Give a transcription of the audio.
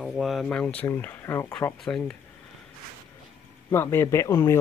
Mountain outcrop thing. Might be a bit unreal.